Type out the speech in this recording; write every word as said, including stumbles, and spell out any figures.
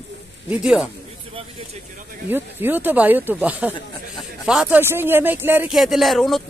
Video. YouTube'a, YouTube'a. Fatoş'un yemekleri kediler, unutma.